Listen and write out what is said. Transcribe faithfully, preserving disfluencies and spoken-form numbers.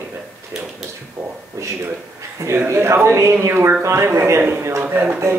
Leave it to Mister Poole. We can do it. Yeah. How about me and you work on it, we can email it back. Then, then.